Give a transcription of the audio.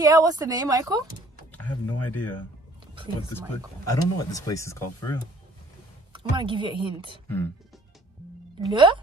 Yeah, what's the name, Michael? I have no idea. Please, Michael. I don't know what this place is called for real. I'm gonna give you a hint. Le?